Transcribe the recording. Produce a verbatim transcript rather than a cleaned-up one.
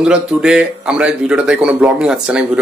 বন্ধুরা, টুডে আমরা এই ভিডিওটাতে কোনো ব্লগিং হচ্ছে না, এই।